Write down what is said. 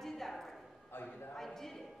Did that already. Oh, you did that already? I did it.